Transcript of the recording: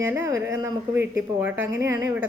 അവർ നമുക്ക് വീട്ടിൽ പോകാം കേട്ടോ. അങ്ങനെയാണ് ഇവിടെ.